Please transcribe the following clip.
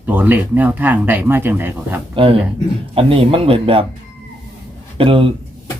ตัวเลขแนวทางได้มาจังไดก็ครับ เออ อันนี้มันเป็นแบบ เป็น